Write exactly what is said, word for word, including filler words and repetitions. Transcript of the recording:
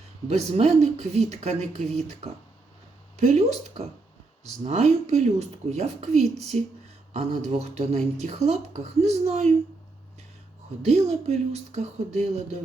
Без мене квітка не квітка. Пелюстка? Знаю пелюстку, я в квітці, а на двох тоненьких лапках не знаю. Ходила пелюстка, ходила до